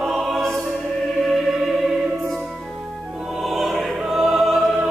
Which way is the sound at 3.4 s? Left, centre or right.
Centre.